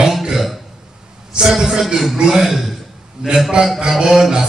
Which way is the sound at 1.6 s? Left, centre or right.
Centre.